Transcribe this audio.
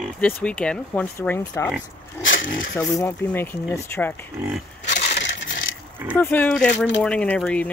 This weekend, once the rain stops. So we won't be making this trek for food every morning and every evening.